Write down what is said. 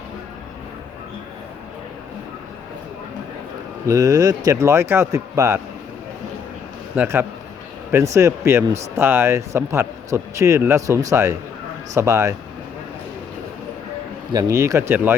หรือ 790 บาท นะครับ เป็นเสื้อเปี่ยมสไตล์สัมผัสสดชื่นและสวมใส่ สบาย อย่างนี้ก็